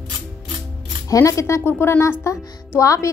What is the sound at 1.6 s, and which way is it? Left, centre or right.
Speech, left.